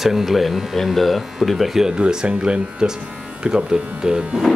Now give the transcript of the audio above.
Scent gland and put it back here and do the scent gland. Just pick up the